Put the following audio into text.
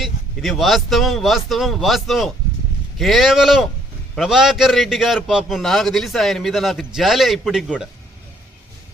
ఇది వాస్తవం, వాస్తవం, వాస్తవం. కేవలం ప్రభాకర్ రెడ్డి గారు పాపం నాకు తెలిసి ఆయన మీద నాకు జాలే ఇప్పటికి కూడా.